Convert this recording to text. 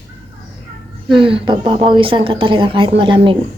Pagpapawisan ka talaga kahit malamig.